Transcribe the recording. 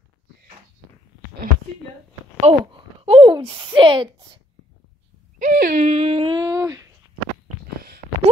See ya. Oh, shit.